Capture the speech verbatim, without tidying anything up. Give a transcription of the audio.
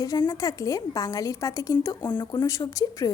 রান্না থাকলে বাঙালির পাতে কিন্তু অন্য কোনো সবজির প্রয়োজন।